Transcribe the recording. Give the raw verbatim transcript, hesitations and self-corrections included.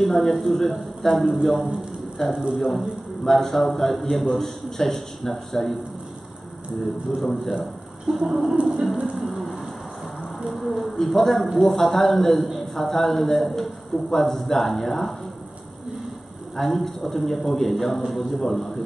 No niektórzy tak lubią, tak lubią marszałka, jego cześć napisali dużą literą. I potem było fatalny, fatalny układ zdania, a nikt o tym nie powiedział, no bo nie wolno.